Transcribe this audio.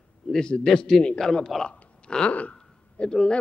This is destiny, karma phala. It will never.